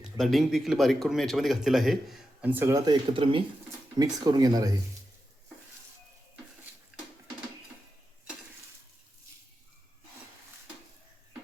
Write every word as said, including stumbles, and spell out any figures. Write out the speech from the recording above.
आता डिंक देखील बारीक करून मी याच्यामध्ये घातलेला आहे आणि सगळं आता एकत्र मी मिक्स करून घेणार आहे.